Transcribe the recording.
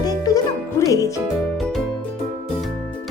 একটু যেন ঘুরে গেছিল।